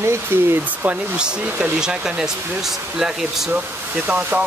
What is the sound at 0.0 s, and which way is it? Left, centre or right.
Speech, right.